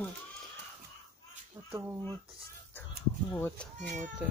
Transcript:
Потом вот.